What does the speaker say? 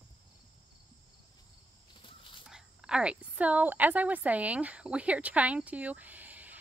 All right, so as I was saying, we are trying to